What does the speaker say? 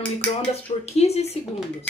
No micro-ondas por 15 segundos.